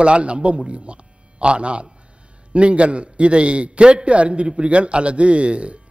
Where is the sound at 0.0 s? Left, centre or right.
Right.